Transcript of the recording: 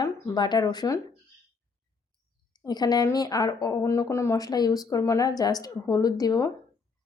বাটা রসুন। এখানে আমি আর অন্য কোনো মশলা ইউজ করব না, জাস্ট হলুদ দিব।